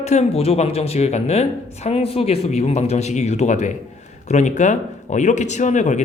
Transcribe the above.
같은 보조 방정식을 갖는 상수계수 미분 방정식이 유도가 돼. 그러니까 이렇게 치환을 걸게.